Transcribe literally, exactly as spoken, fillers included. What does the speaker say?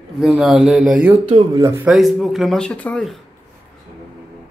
ונעלה ליוטיוב, לפייסבוק, למה שצריך.